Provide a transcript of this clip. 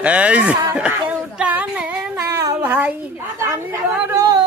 এই কেউ টানে না ভাই, আমি বড়।